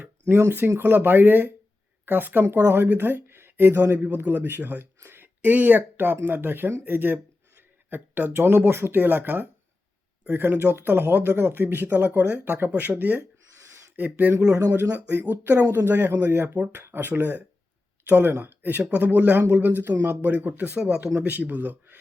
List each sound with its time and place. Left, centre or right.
0.0 s speech: right
20.7 s speech: centre